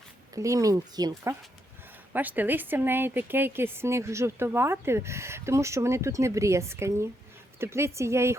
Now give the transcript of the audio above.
Кліментінка. Бачите, листя в неї таке якесь в них жовтувате, тому що вони тут не брязкані. В теплиці я їх